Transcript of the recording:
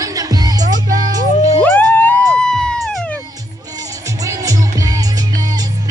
Go, girls!